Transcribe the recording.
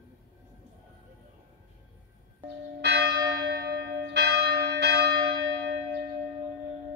(no speech)